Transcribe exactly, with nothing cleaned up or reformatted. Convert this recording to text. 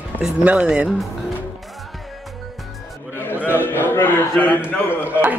This is melanin. What up, what up? Shout out to Nova.